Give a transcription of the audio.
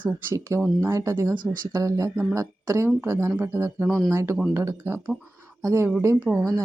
സൂക്ഷിക്കുക. ഒന്നായിട്ടധികം സൂക്ഷിക്കലല്ല, നമ്മൾ അത്രയും പ്രധാനപ്പെട്ടതൊക്കെയാണ് ഒന്നായിട്ട് കൊണ്ടെടുക്കുക. അപ്പോൾ അത് എവിടെയും പോകാൻ.